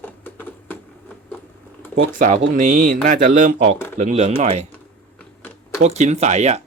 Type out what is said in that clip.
พวกสาวพวกนี้น่าจะเริ่มออกเหลืองๆหน่อย พวกชิ้นใสอ่ะ